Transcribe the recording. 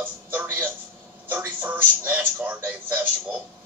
31st NASCAR Day Festival.